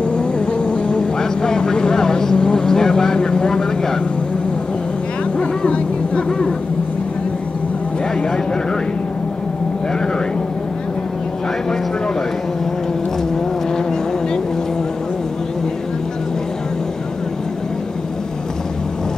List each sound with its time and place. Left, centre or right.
0.0 s vehicle: left
5.4 s music: left